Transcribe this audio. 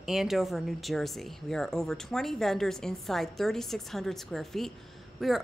Andover, New Jersey. We are over 20 vendors inside 3,600 square feet. We are